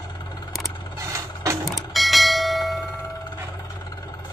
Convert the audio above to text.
(no speech)